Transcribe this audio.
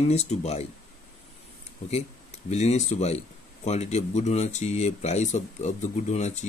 Willingness to buy, okay, willingness to buy, quantity of good होना चाहिए, price of the good होना चाहिए।